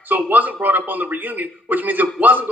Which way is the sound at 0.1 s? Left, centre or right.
Right.